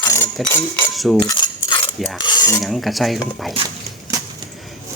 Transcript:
ใส่กะทิสูตร อยากหยังก็ใส่ลงไป